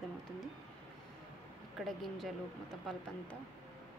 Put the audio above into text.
అర్థమవుతుంది. ఇక్కడ గింజలు మొత్తం పల్పంతా.